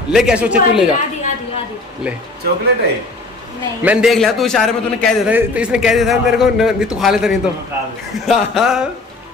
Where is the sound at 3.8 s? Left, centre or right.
Centre.